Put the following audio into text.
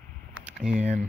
And